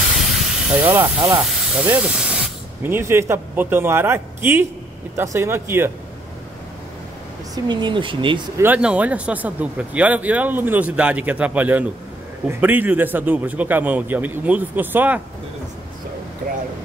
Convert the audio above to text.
Aí, olha lá, olha lá, tá vendo? O menino chinês tá botando ar aqui e tá saindo aqui, ó. Esse menino chinês, olha, não, olha só essa dupla aqui. Olha, olha a luminosidade aqui atrapalhando o brilho dessa dupla. Deixa eu colocar a mão aqui, ó. O muso ficou só Só claro.